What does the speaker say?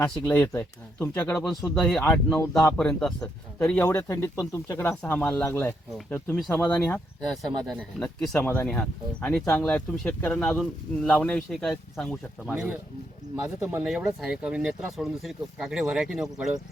नाशिकला येत आहे. तुमच्याकडे पण सुद्धा हे 8, 9, 10 पर्यंत असतं. तरी एवढ्या थंडीत पण तुमच्याकडे असा हा माल लागलाय. हो. तर तुम्ही समाधानी आहात? समाधान आहे. नक्की समाधानी आहात. हो. आणि चांगला आहे. तुम्ही शेतकऱ्यांना अजून लावण्याविषयी काय सांगू शकता? माझं तर म्हणणं एवढंच आहे का नेत्रा सोडून दुसरी काकडी व्हरायटी नको कडं.